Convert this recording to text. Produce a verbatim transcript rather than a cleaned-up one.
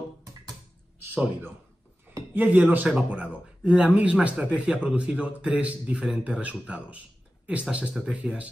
Sólido. Y el hielo se ha evaporado. La misma estrategia ha producido tres diferentes resultados. Estas estrategias.